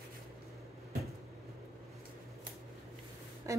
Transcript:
I